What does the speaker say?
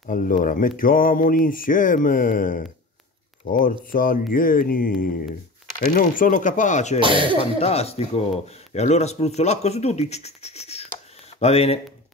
Allora, mettiamoli insieme. Forza alieni. E non sono capace, fantastico. E allora spruzzo l'acqua su tutti. Va bene.